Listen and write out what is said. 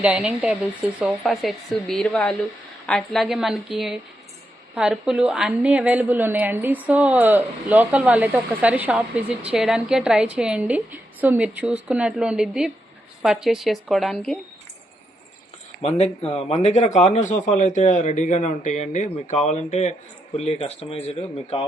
Dining tables, sofa sets, బీరువాలు, అట్లాగే మనకి పరుపులు అన్నీ అవైలబుల్ ఉన్నాయండి. సో లోకల్ వాళ్ళైతే ఒక్కసారి షాప్ విజిట్ చేయడానికే ట్రై చేయండి. సో మీరు చూసుకున్నట్లు ఉండిద్ది పర్చేస్ చేసుకోవడానికి. మన దగ్గర కార్నర్ సోఫాలు అయితే రెడీగానే ఉంటాయండి. మీకు కావాలంటే ఫుల్లీ కస్టమైజ్డ్ మీకు.